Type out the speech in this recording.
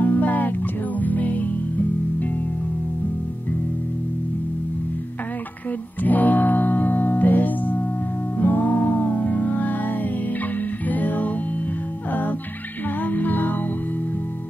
Back to me. I could take this moonlight and fill up my mouth.